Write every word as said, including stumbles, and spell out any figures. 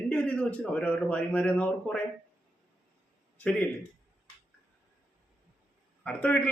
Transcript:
എന്റെ ഒരു ഇത് വെച്ച് അവരവരുടെ ഭാര്യമാരെന്ന് അവർക്ക് പറയാം, ശരിയല്ലേ? അടുത്ത വീട്ടിൽ.